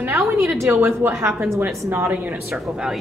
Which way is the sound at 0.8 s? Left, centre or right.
Right.